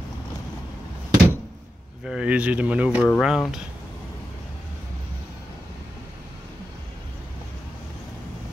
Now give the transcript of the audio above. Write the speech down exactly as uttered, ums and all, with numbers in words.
Very easy to maneuver around.